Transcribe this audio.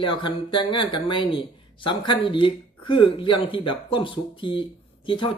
แล้วคันแต่งงานกันใหม่นี่สำคัญอีหลีคือเรื่องที่แบบความสุขที่เฮา